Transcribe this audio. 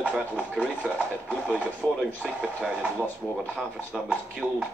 Battle of Karifa at Gallipoli, the 14th Sikh Battalion lost more than half its numbers killed